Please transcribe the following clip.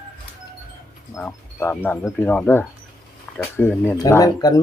เอาตามนั้นเด้อพี่น้องเด้อ ก็คือเน้นล่าง กัน